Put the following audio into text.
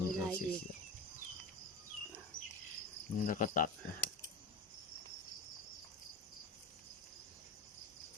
ไม่ได้อีก เขียวๆนี่แล้วก็ตัดนะครับ